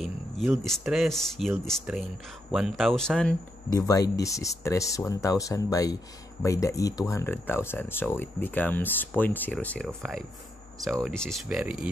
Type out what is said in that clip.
Yield stress, yield strain. 1,000, divide this stress 1,000 by the E 200,000. So it becomes 0.005. So this is very